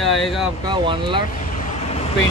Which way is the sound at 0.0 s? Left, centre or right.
Centre.